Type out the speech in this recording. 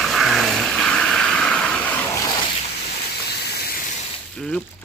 นี่ฮะ อึ๊บ